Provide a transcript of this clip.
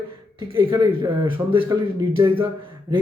ঠিক এইখানেই সন্দেশখালীর নির্যাতিতা।